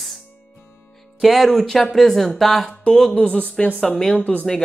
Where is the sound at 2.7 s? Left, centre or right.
Centre.